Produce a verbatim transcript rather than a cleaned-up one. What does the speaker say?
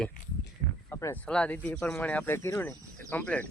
આપણે સલાહ દીધી એ પ્રમાણે આપણે કર્યું ને કમ્પ્લીટ.